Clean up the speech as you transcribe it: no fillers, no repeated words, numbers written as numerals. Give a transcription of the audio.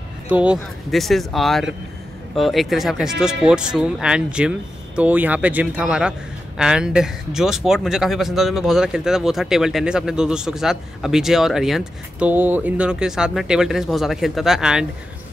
तो this is our एक तरह से आप कह सकते हो sports room and gym. तो यहाँ पे जिम था हमारा। एंड जो स्पोर्ट मुझे काफ़ी पसंद था, जो मैं बहुत ज़्यादा खेलता था, वो था टेबल टेनिस अपने दो दोस्तों के साथ, अभिजय और अरिहंत। तो इन दोनों के साथ मैं टेबल टेनिस बहुत ज़्यादा खेलता था। एंड